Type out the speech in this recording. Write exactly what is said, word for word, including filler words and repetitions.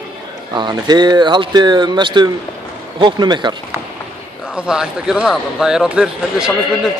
Þannig þið haldið mest um hópnum ykkar? Já, það ætti að gera það, þannig að það eru allir, held ég, samningsbundnir.